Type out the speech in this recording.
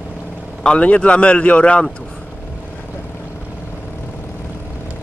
Ale nie dla meliorantów.